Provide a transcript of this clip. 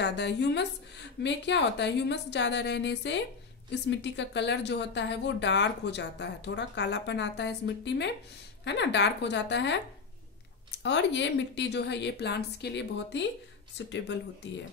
ज़्यादा। ह्यूमस में क्या होता है, ह्यूमस ज़्यादा रहने से इस मिट्टी का कलर जो होता है वो डार्क हो जाता है, थोड़ा कालापन आता है इस मिट्टी में, है ना, डार्क हो जाता है। और ये मिट्टी जो है ये प्लांट्स के लिए बहुत ही सुटेबल होती है।